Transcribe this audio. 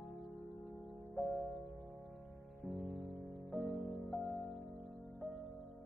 (no speech)